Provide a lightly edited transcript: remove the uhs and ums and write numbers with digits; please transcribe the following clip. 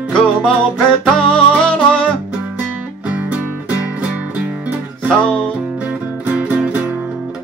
Comment prétendre sans.